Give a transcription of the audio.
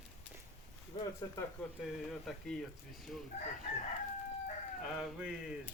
Ви оце так от, отакий от веселий. Це все. А ви.